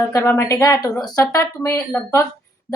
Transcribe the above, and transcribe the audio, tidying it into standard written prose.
કરવા માટે ગયા તો સતત મેં લગભગ